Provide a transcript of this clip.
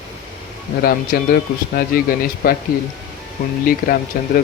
Ramchandra Krishnaji Ganesh Patil, Pundalik Ramchandra.